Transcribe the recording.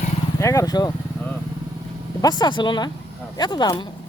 1100। বাচ্চা আসলো না, এত দাম?